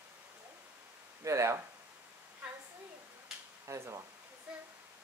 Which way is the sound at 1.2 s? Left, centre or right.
Right.